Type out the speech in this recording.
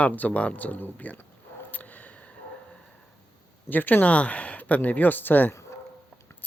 Bardzo, bardzo lubię. Dziewczyna w pewnej wiosce.